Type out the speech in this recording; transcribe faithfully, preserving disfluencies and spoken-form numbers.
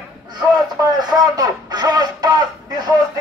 Jos Maia Sandu, jos P A S și jos.